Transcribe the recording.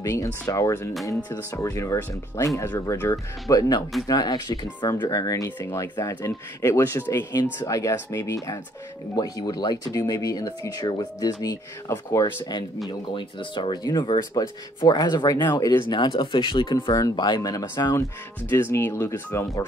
Being in Star Wars and into the Star Wars universe and playing Ezra Bridger, but no, he's not actually confirmed or anything like that. And it was just a hint, I guess, maybe at what he would like to do maybe in the future with Disney, of course, and, you know, going to the Star Wars universe. But for as of right now, it is not officially confirmed by Mena Massoud, Disney, Lucasfilm, or